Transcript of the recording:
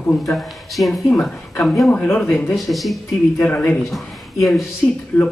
Junta, si encima cambiamos el orden de ese sit tibi terra levis y el sit lo